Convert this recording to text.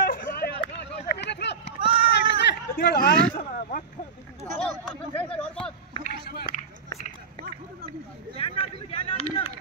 आराम से।